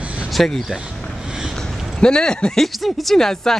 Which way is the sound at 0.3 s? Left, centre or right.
Centre.